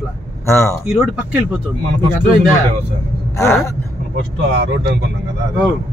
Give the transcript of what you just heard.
ఈ రోడ్డు పక్క వెళ్ళిపోతుంది. మనం ఫస్ట్ ఆ రోడ్డు అనుకున్నాం కదా.